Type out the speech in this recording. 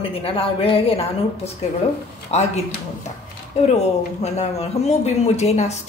ನೋಡಿದ್ದೀನಲ್ಲ, ಆ ವೇಳೆಗೆ 400 ಪುಸ್ತಕಗಳು ಆಗಿದ್ವು ಅಂತ. ಇವರು ನಾವು ಹಮ್ಮು ಬಿಮ್ಮು ಜೇನ್.